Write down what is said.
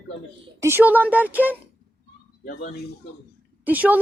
Dişi olan derken? Yabani yumurtlamış. Dişi olan.